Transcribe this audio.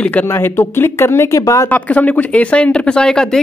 Click करना है। तो क्लिक करने के बाद आपके सामने कुछ ऐसा इंटरफेस आएगा, देख।